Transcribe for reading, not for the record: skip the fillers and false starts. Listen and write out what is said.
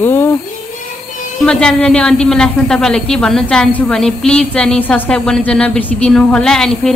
म जाँदा जाँदै अन्तिममा लास्टमा तपाईँहरूलाई के भन्न चाहन्छु भने प्लिज अनि सब्सक्राइब गर्नु चाहिँ नबिर्सिदिनु होला। अनि फेरि।